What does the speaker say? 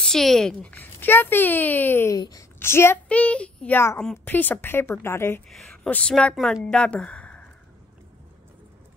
Sing. Jeffy! Jeffy? Yeah, I'm a piece of paper, Daddy. I'll smack my dubber.